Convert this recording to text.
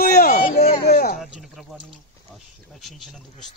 జార్జిని ప్రభా నువ్వు రక్షించినందుకు.